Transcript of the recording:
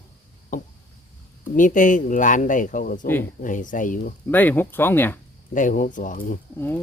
มีแต่หลานได้เขาก็ส่งให้ใส่อยู่ ได้62เนี่ย ได้62 โอ้